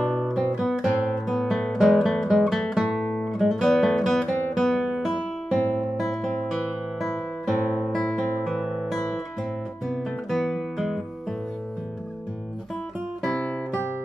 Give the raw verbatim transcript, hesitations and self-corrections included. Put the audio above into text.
(no speech)